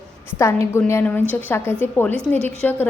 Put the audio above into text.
स्थानिक गुन्हे अन्वेषण शाखेचे पोलीस निरीक्षक.